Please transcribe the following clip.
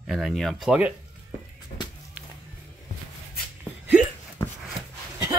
And then you unplug it.